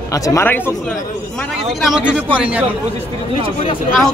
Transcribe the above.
আচ্ছা, মারা গেছে? মারা গেছে কিনা আমার চোখে পড়েনি এখন। আহত।